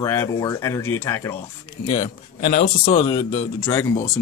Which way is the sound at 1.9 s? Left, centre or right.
Left.